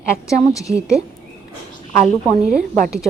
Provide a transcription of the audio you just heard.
এক চামচ ঘিতে আলু পনিরের বাটি।